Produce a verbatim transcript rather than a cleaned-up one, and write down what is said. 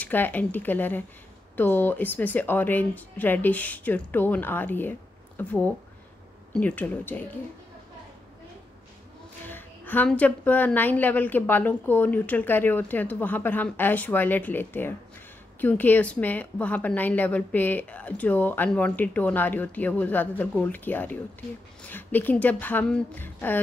का anti colour है, तो इसमें से ऑरेंज रेडिश जो टोन आ रही है वो न्यूट्रल हो जाएगी। हम जब नाइन लेवल के बालों को न्यूट्रल कर रहे होते हैं तो वहाँ पर हम ऐश वायलेट लेते हैं, क्योंकि उसमें वहाँ पर नाइन लेवल पे जो अनवांटेड टोन आ रही होती है वो ज़्यादातर गोल्ड की आ रही होती है। लेकिन जब हम।